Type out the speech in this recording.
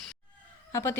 അപ്പോൾ.